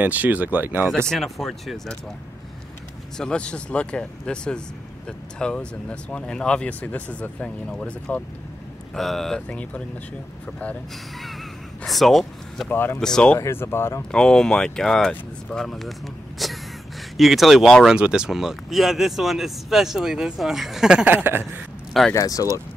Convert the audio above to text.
And shoes look like. Now, I can't afford shoes, that's why. So let's just look at, this is the toes in this one, and obviously this is the thing, you know, what is it called? That thing you put in the shoe for padding? Sole? The bottom. The sole? Here's the bottom. Oh my god. This is the bottom of this one. You can tell he wall runs with this one, look. Yeah, this one, especially this one. All right guys, so look.